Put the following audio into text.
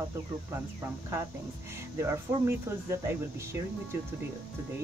How to grow plants from cuttings. There are four methods that I will be sharing with you today.